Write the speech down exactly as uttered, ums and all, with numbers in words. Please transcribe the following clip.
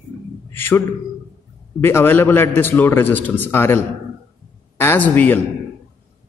Should be available at this load resistance R L as V L.